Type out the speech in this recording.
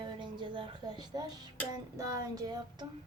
Öğreneceğiz arkadaşlar. Ben daha önce yaptım.